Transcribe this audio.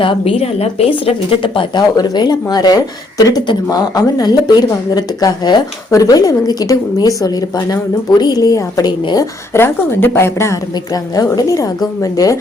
பீராலாம் பேசுற விதத்தை பார்த்தா ஒருவேளை மாற திருட்டுத்தனமா அவன் நல்ல பேர் வாங்குறதுக்காக ஒருவேளை இவங்க கிட்ட உண்மையை சொல்லியிருப்பானா, ஒன்றும் புரியலையே அப்படின்னு ராகவ் வந்து பயப்பட ஆரம்பிக்கிறாங்க. உடனே ராகவ் வந்து